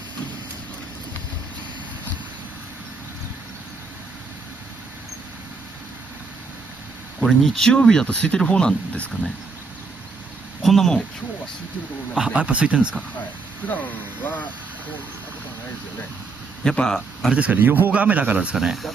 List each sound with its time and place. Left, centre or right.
7.2 s speech: centre
10.6 s speech: centre
12.2 s speech: centre
13.7 s speech: left
16.6 s speech: centre
17.3 s speech: centre